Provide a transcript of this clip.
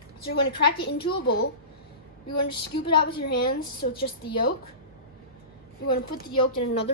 So you're going to crack it into a bowl. You're going to scoop it out with your hands so it's just the yolk. You're going to put the yolk in another